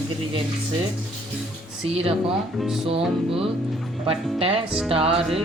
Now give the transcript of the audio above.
ingredients: சீரகம், சோம்பு, பட்டை, ஸ்டாரு,